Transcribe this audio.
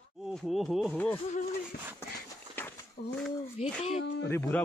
ओ हो हो हो. ओ, हे काय? अरे भुरा.